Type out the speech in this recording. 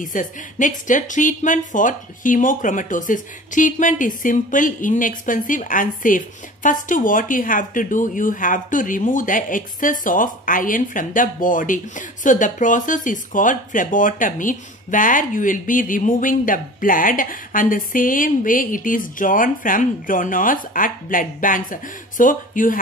Next, treatment for haemochromatosis. Treatment is simple, inexpensive and safe. First, what you have to do, you have to remove the excess of iron from the body. So the process is called phlebotomy, where you will be removing the blood, and the same way it is drawn from donors at blood banks. So you